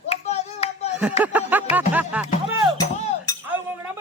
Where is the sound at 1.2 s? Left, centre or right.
Centre.